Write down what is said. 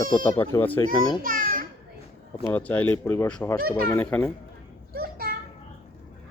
তোতা পাখিও আছে এখানে, আপনারা চাইলেই পরিবার সহ আসতে পারবেন এখানে।